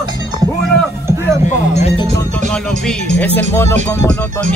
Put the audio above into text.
1, tiempo. Este tonto no lo vi, es el mono con monotonía.